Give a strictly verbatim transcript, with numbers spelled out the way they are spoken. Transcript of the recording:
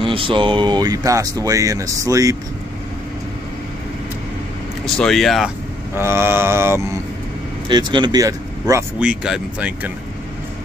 So he passed away in his sleep. So yeah, um, it's gonna be a rough week, I'm thinking.